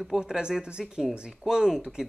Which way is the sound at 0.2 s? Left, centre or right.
Centre.